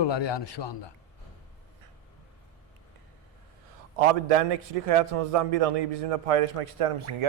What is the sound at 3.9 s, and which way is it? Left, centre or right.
A man's voice, right.